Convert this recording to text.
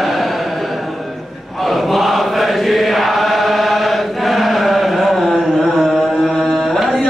عظمى فجيعتنا.